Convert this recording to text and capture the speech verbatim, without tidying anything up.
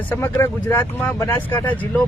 સમગ્ર ગુજરાતમાં બનાસકાંઠા જિલ્લો.